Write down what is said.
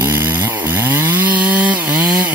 (no speech)